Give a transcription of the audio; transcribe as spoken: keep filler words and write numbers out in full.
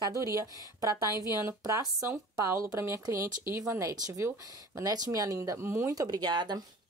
Mercadoria pra tá enviando pra São Paulo, pra minha cliente Ivanete, viu? Ivanete, minha linda, muito obrigada.